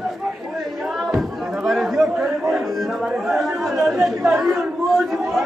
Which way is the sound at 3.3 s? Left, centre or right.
Centre.